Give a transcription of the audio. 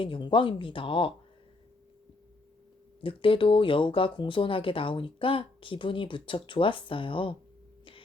영광입니다. 늑대도 여우가 공손하게 나오니까 기분이 무척 좋았어요.